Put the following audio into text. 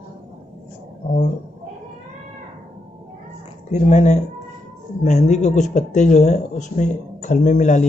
और फिर मैंने मेहंदी के कुछ पत्ते जो है उसमें खल में मिला लिए।